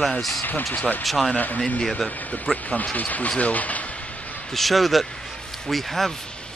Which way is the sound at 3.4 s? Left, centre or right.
Left.